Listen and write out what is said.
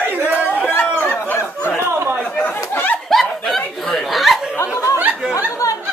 There you go. Oh my God. That's great. Uncle Bud. Uncle Bud.